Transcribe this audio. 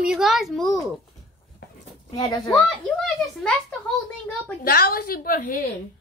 You guys move. Yeah, that's right. What? You guys just messed the whole thing up again. That was Ibrahim.